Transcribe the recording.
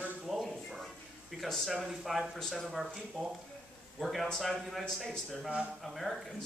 We're a global firm because 75% of our people work outside the United States. They're not Americans.